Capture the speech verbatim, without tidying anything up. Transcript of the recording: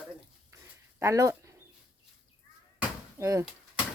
ตัดโลด เออ